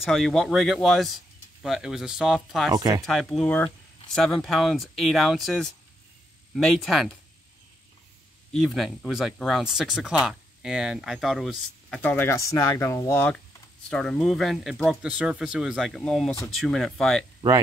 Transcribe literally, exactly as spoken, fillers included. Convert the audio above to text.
Tell you what rig it was, but it was a soft plastic Okay. type lure, seven pounds, eight ounces, May tenth evening. It was like around six o'clock, and I thought it was, I thought I got snagged on a log. Started moving. It broke the surface. It was like almost a two minute fight. Right.